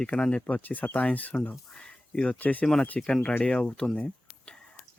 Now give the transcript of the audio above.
Chicken అని చెప్పి వచ్చి సతాయిస్తుండు. ఇది వచ్చేసి మన చికెన్ రెడీ అవుతుంది.